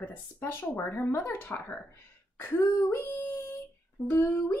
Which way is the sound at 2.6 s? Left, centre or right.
Left.